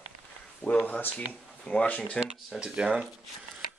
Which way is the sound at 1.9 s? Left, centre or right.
Left.